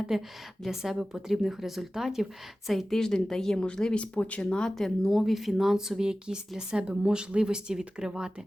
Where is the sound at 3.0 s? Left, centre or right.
Centre.